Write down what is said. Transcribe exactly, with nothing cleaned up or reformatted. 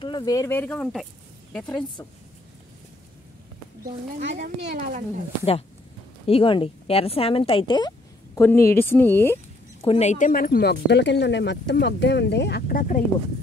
వేరు వేరుగా ఉంటాయి డిఫరెన్స్. దా ఇగోండి ఎర్ర శామంతి అయితే కొన్ని ఇడిసినవి, కొన్ని అయితే మనకు మొగ్గల కింద ఉన్నాయి. మొత్తం మొగ్గే ఉంది అక్కడక్కడ. ఇగో.